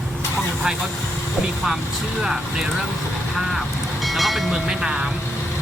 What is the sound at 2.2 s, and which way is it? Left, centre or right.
Speech, centre.